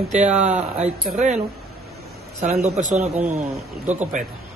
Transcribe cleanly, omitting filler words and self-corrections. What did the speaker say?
Al terreno, salen dos personas con dos escopetas.